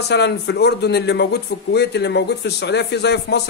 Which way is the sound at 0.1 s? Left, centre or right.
Left.